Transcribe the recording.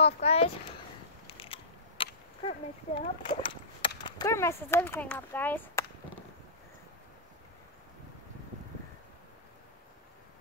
Off, guys. Kurt messed it up. Kurt messes everything up, guys.